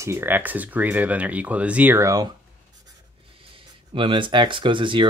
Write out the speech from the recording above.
Here, x is greater than or equal to 0. Limit as x goes to 0